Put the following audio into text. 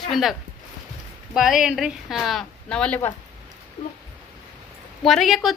ಡಸ್ಟ್ಬಿನ್ದಾಗ ಬಾಳೆಹಣ್ಣ್ರಿ. ಹಾಂ, ನಾವಲ್ಲೇ ಬಾ ಹೊರಗೆ.